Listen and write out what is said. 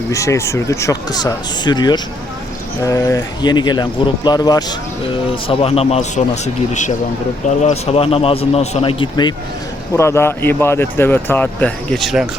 Bir şey sürdü. Çok kısa sürüyor. Yeni gelen gruplar var. Sabah namazı sonrası giriş yapan gruplar var. Sabah namazından sonra gitmeyip burada ibadetle ve taatle geçiren.